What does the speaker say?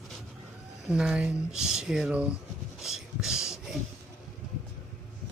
9068.